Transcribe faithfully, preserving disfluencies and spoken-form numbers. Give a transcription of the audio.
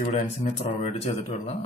സ്റ്റുഡൻസിന് പ്രൊവൈഡ് ചെയ്തിട്ടുള്ള.